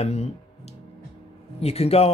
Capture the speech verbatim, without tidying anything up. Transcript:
Um, you can go